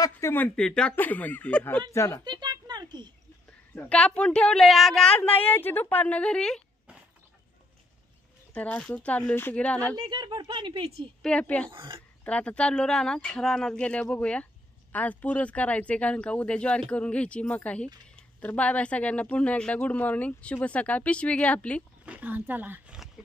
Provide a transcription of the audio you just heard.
टाकते म्हणते, टाकते म्हणते. हा चला. ते टाकणार की. कापून ठेवलंय. अगं आज नाही यायची दुपारनं घरी. तर असं चाललोय सगळी रानात. चालली गडबड पाणी प्यायची. प्या प्या. तर आता चाललो रानात. रानात गेल्यावर बघूया. आज पुरच करायचंय, कारण का उद्या ज्वारी करून घ्यायची मका ही. तर बाय बाय सगळ्यांना, पुन्हा एकदा गुड मॉर्निंग, शुभ सकाळ. पिशवी घ्या आपली. हा चला.